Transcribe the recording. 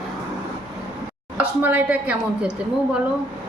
রসমালাইটা কেমন খেতে মো বলো?